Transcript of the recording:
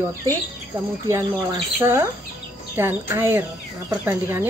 Antibiotik, kemudian molase, dan air. Nah, perbandingannya